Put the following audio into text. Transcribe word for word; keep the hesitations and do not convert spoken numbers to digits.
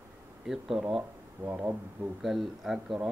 इक़रा व रब्बुकल अकरम।